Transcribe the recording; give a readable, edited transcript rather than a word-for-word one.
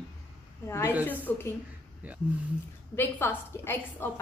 Yeah, I choose cooking. Yeah. Breakfast, eggs or